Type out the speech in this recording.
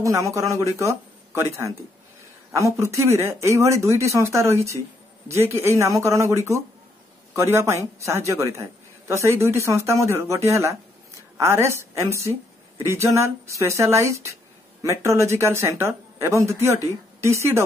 ନାମକରଣ ଗୁଡ଼ିକ କରିଥାନ୍ତି। ଆମ ପୃଥିବୀରେ ଏଇଭଳି ଦୁଇଟି ସଂସ୍ଥା ରହିଛି, ଯିଏକି ଏଇ ନାମକରଣ ଗୁଡ଼ିକୁ କରିବା ପାଇଁ ସାହାଯ୍ୟ କରିଥାଏ। ତ ସେଇ ଦୁଇଟି ସଂସ୍ଥା ମଧ୍ୟରୁ ଗୋଟିଏ ହେଲା RSMC, Regional Specialised Meteorological Centre, ଏବଂ ଦ୍ୱିତୀୟଟି TC।